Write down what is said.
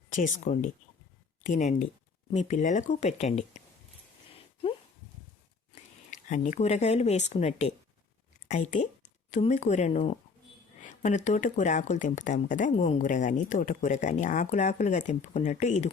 చేసుకోండి, తినండి, మీ పిల్లలకు పెట్టండి. అన్ని కూరగాయలు వేసుకున్నట్టే. అయితే తుమ్మి కూరను మన తోటకూర ఆకులు తెంపుతాము కదా, గోంగూర కానీ తోటకూర కానీ ఆకులు ఆకులుగా తెంపుకున్నట్టు ఇది.